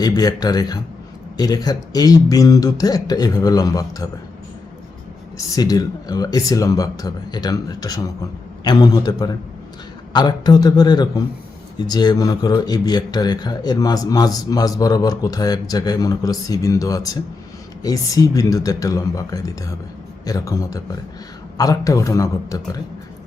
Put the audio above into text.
AB একটা রেখা, এই রেখার এই বিন্দুতে একটা এভাবে লম্ব আঁকতে হবে, সিডি এসি লম্ব আঁকতে হবে, এটা একটা সমকোণ এমন হতে পারে। আর একটা হতে পারে এরকম যে মনে করো এবি একটা রেখা, এর মাঝ মাঝ মাঝ বরাবর কোথায় এক জায়গায় মনে করো সি বিন্দু আছে, এই সি বিন্দুতে একটা লম্ব আঁকায় দিতে হবে, এরকম হতে পারে। আর একটা ঘটনা ঘটতে পারে।